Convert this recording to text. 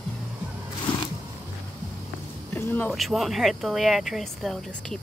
And the mulch won't hurt the liatris, they'll just keep